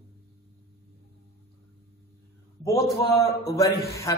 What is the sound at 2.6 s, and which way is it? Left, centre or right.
A man's voice, centre.